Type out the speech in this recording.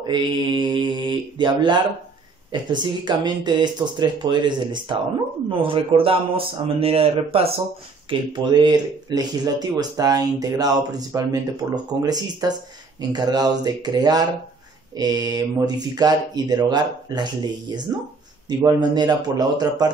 De hablar específicamente de estos tres poderes del Estado, ¿no? Nos recordamos a manera de repaso que el poder legislativo está integrado principalmente por los congresistas encargados de crear, modificar y derogar las leyes, ¿no? De igual manera, por la otra parte,